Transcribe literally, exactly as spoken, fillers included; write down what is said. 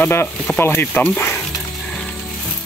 Ada kepala hitam.